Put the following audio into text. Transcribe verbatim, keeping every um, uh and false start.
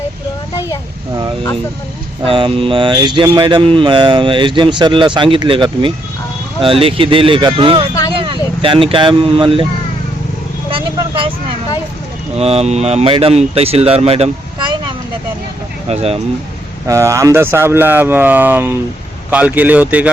काही पुरावा नाही आहे असं म्हणून. S D M madam, S D M सरला सांगितले का तुम्ही? अ, लेखी दिले का तुम्ही? सांगितले. त्यांनी काय म्हणले? त्यांनी पण काहीच नाही म्हणले. काहीच म्हणत अम, मॅडम, तहसीलदार मॅडम? काही नाही म्हणले त्यांनी पण. असं अ, आमदार साहेबला कॉल केले होते का?